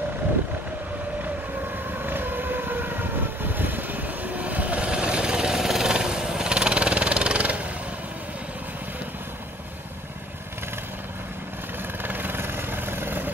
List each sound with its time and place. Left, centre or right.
2.0 s vehicle: right
12.0 s vehicle: right